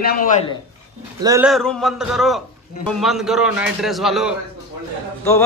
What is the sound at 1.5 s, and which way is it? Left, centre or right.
A man's voice, centre.